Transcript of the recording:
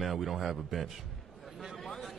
Now we don't have a bench.